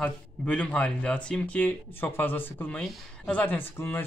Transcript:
Bölüm halinde atayım ki çok fazla sıkılmayın. Zaten sıkılınacak.